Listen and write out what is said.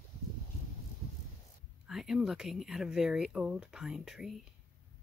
I am looking at a very old pine tree.